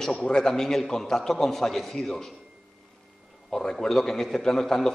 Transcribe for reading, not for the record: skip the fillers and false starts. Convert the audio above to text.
Ocurre también el contacto con fallecidos. Os recuerdo que en este plano están los